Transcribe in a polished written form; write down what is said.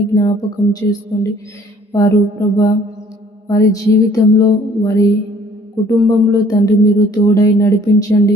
జ్ఞాపకం చేసుకోండి. వారు ప్రభా వారి జీవితంలో, వారి కుటుంబంలో తండ్రి మీరు తోడై నడిపించండి.